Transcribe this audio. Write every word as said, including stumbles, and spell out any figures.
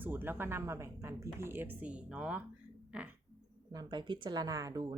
สูตรแล้วก็นำมาแบ่งปันพี่ๆ เอฟ ซี เนาะอ่ะ นำไปพิจารณาดู